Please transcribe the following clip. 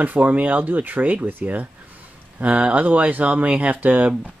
For me, I'll do a trade with you. Otherwise, I may have to.